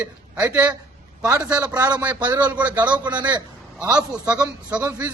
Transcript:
అయితే పాఠశాల ప్రారంభమై 10 రోజులు కూడా గడవకుండానే సగం ఫీజు.